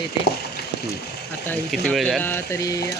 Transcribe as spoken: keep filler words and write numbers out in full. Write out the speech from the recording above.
येते. आता इथून किती वेळ जाईल? आपल्याला तरी.